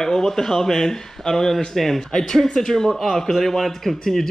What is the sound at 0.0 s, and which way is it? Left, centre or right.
A man's voice, centre.